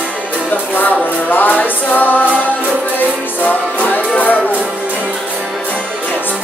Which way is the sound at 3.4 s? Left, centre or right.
Left.